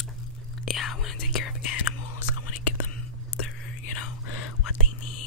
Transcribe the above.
Yeah, I want to take care of animals. I want to give them their, you know, what they need.